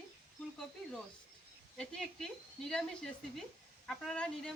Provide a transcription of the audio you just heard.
ফুলকপি রোস্ট। এটি একটি নিরামিষ রেসিপি। আপনারা নিরামিষ।